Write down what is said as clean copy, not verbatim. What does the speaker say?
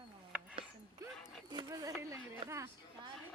இப்போ சரியில்லைங்கிறா.